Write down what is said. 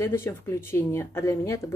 Следующем включении. А для меня это будет.